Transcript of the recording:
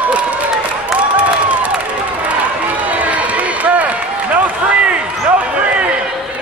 Defense! No threes! No threes!